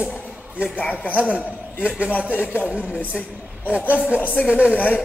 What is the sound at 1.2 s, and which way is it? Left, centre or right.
Speech, right.